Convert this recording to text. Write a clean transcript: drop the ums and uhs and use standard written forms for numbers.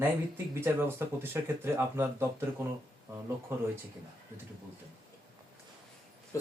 ন্যায়ভিত্তিক বিচার ব্যবস্থা প্রতিষ্ঠার ক্ষেত্রে আপনার দপ্তরের কোনো লক্ষ্য রয়েছে কিনা, যদি একটু বলতেন।